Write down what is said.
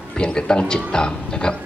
เพียงแต่ตั้งจิตตามนะครับ